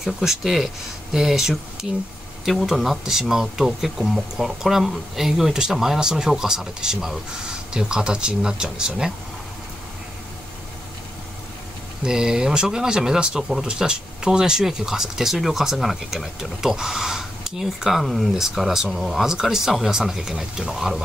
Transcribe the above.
局して、で、出金っていうことになってしまうと、結構もうこれは営業員としてはマイナスの評価されてしまうっていう形になっちゃうんですよね。で、証券会社目指すところとしては、当然収益を稼ぐ、手数料を稼がなきゃいけないっていうのと、金融機関ですから、その預かり資産を増やさなきゃいけないっていうのがある。